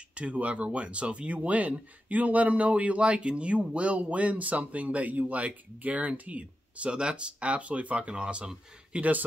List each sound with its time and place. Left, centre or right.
0.1 s speech: right
6.9 s speech: right
8.9 s speech: right